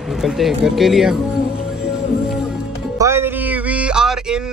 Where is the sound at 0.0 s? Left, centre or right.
Centre.